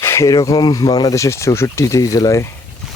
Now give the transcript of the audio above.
এরকম বাংলাদেশের 64টি জেলায়।